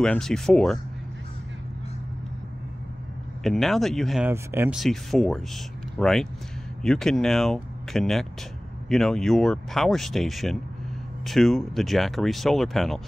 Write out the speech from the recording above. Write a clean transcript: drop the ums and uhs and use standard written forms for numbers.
MC4. And now that you have MC4s, right, you can now connect, you know, your power station to the Jackery solar panel.